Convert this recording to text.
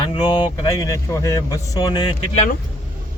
ચાંદલો કરાવી નાખ્યો છે 200 ને કેટલાનું?